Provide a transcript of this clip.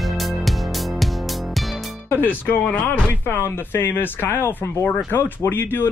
What is going on? We found the famous Kyle from Border Coach. What are you doing